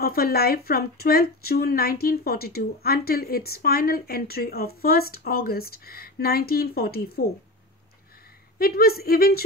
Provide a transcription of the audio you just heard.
Of her life from 12th June 1942 until its final entry of 1st August 1944. It was eventually